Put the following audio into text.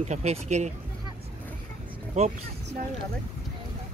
Cafe, scary. Oops. No, Alex.